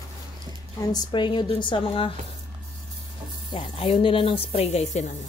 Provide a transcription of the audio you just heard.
And spray nyo dun sa mga, yan, ayaw nila ng spray, guys. Yan, ano.